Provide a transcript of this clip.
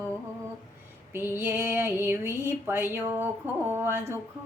ปิเยหิ วิปโยโค ทุกโข